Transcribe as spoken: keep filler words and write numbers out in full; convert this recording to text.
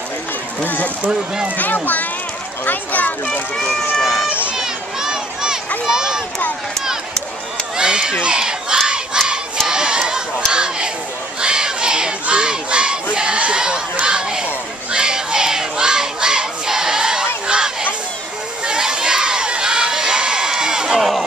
Brings up third down for the Rams. Oh, that's nice. Here comes the trash. I'm Ladybug. Thank you. You should have brought your pom-pom. Oh.